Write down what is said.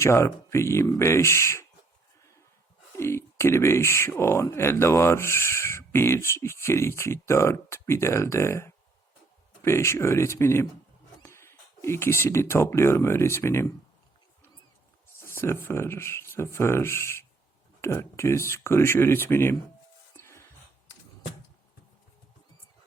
Çarpı 25, 2 kere 5 10, elde var 1, 2 kere 2 4, bir de elde 5 öğretmenim. İkisini topluyorum öğretmenim. 0 0 400 kuruş öğretmenim.